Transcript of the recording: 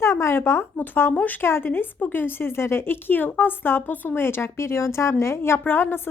Merhaba, mutfağıma hoş geldiniz. Bugün sizlere 2 yıl asla bozulmayacak bir yöntemle yaprağı nasıl